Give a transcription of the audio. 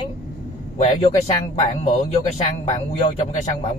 Quẹo vô cây xăng bạn mượn vô cây xăng, bạn vô trong cây xăng bạn.